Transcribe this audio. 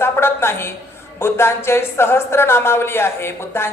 सापडत नाही. बुद्धांचे सहस्त्र नामावली आहे. बुद्धांचे.